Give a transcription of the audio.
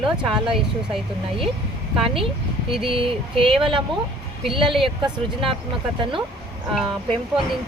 చాలా ఇష్యూస్ అవుతున్నాయి. కానీ ఇది కేవలము పిల్లల యొక్క సృజనాత్మకతను పెంపొందించే.